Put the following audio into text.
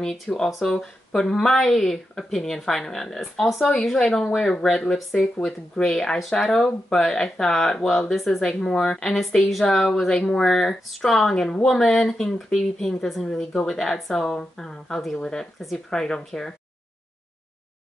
Me to also put my opinion finally on this. Also, usually I don't wear red lipstick with gray eyeshadow, but I thought, well, this is like more, Anastasia was like more strong and woman. Pink, baby pink doesn't really go with that, so I don't know, I'll deal with it because you probably don't care.